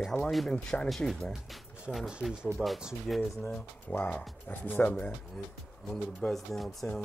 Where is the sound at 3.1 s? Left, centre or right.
Centre.